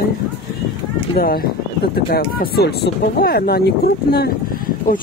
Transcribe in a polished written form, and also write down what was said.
Да, это такая фасоль суповая, она не крупная.